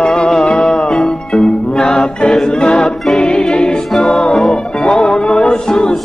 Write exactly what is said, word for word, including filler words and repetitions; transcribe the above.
Να θες να πεις το πόνο σου.